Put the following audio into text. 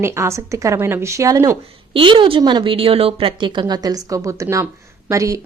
ఆసక్తికరమైన విషయాలను ఈ రోజు మన వీడియోలో ప్రత్యేకంగా తెలుసుకోబోతున్నాం. మరి.